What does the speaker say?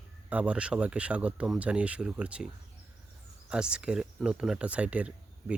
আবার সবাইকে স্বাগতম জানিয়ে শুরু করছি আজকের নতুন একটা সাইটের।